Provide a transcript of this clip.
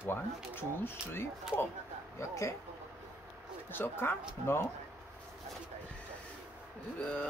1, 2, 3, 4. Okay? It's okay? No?